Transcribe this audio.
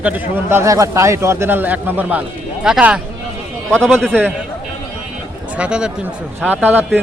সুন্দর একবার tight original এক নম্বর মাল। কাকা কত বলতেছে? 7300। 7300।